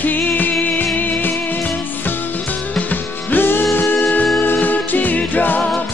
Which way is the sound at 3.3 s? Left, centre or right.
Left.